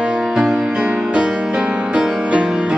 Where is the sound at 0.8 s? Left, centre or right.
Centre.